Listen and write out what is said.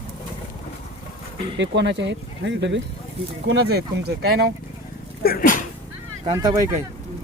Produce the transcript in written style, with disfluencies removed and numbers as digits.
हे कोणाचे आहेत डबे? कोणाचं आहे तुमचं? काय नाव? कांताबाई काय?